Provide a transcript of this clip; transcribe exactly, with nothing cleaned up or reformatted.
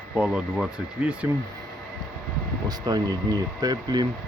Впало двадцять вісім. Останні дні теплі.